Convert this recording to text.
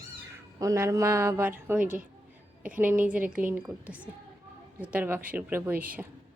ওনার মা আবার ওই যে এখানে নিজেরে ক্লিন করতেছে জুতার বাক্সের উপরে বইসা।